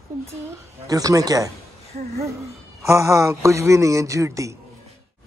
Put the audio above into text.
जी। कि उसमें क्या है? हाँ हाँ, कुछ भी नहीं है, झूठी।